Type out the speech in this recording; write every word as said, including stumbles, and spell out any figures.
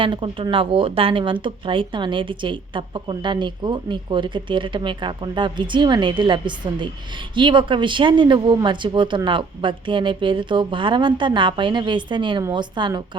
అనుకుంటున్నావో దాని వంతు ప్రయత్నం అనేది చేయి. తప్పకుండా నీకు నీ కోరిక తీరటమే కాకుండా విజయం అనేది లభిస్తుంది. ఈ ఒక్క విషయాన్ని నువ్వు మర్చిపోతున్నావు. భక్తి అనే పేరుతో భారమంతా నా పైన వేస్తే నేను మోస్తాను.